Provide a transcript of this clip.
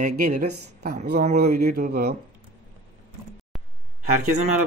Geliriz. Tamam, o zaman burada videoyu durduralım. Herkese merhaba.